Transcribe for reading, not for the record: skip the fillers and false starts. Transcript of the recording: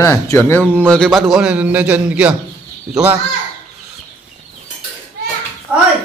Này, chuyển cái bát đũa lên trên kia, chỗ khác. Ơi.